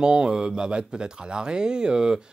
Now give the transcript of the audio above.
Va être peut-être à l'arrêt.